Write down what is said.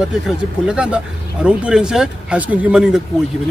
ꯃꯇꯦꯛ ꯈꯔꯁꯦ ꯐꯨꯜꯂꯀꯥꯟꯗ ꯑꯔꯣꯡ ꯇꯨꯔꯦꯟꯁꯦ ꯍꯥꯏ ꯁ꯭ꯀꯨꯜꯒꯤ ꯃꯅꯤꯡꯗ ꯀꯣꯏꯈꯤꯕꯅꯤ꯫